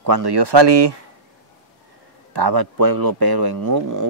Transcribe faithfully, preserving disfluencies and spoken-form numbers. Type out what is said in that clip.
Cuando yo salí, estaba el pueblo, pero en un